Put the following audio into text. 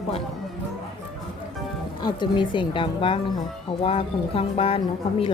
อาจจะมีเสียงดังบ้างนะคะ เพราะว่าคนข้างบ้านเนาะเขามี